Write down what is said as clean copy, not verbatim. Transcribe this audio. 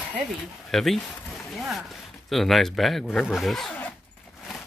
Heavy. Heavy? Yeah. It's in a nice bag, whatever it is.